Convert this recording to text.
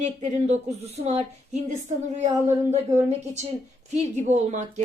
İneklerin dokuzlusu var. Hindistan'ı rüyalarında görmek için fil gibi olmak.